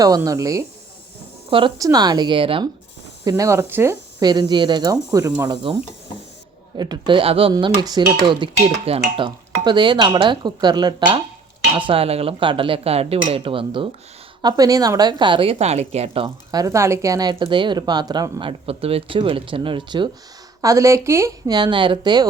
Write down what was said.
ചുവന്നുള്ളി, കുറച്ച് നാളികേരം, പിന്നെ കുറച്ച് പെരുംജീരകം കുരുമുളകും ഇട്ടിട്ട് അതൊന്ന് മിക്സിയിലിട്ട് ഒതുക്കി എടുക്കുകയാണ് കേട്ടോ. അപ്പോൾ ഇതേ നമ്മുടെ കുക്കറിലിട്ട മസാലകളും കടലയൊക്കെ അടിപൊളിയായിട്ട് വെന്തു. അപ്പോൾ ഇനി നമ്മുടെ കറി താളിക്കാം കേട്ടോ. കറി താളിക്കാനായിട്ട് ഇതേ ഒരു പാത്രം അടുപ്പത്ത് വെച്ച് വെളിച്ചെണ്ണ ഒഴിച്ചു. അതിലേക്ക് ഞാൻ നേരത്തെ